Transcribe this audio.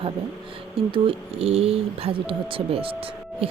কিন্তু এই ভাজিটা হচ্ছে বেস্ট।